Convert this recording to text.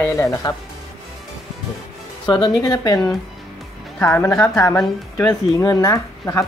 แหละนะครับ ส่วนตัวนี้ก็จะเป็น ฐานมันนะครับ ฐานมันจะเป็นสีเงินนะครับ